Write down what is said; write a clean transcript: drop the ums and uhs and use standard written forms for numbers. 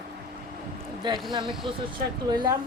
দেখেন আমি কচুর শাক লইলাম।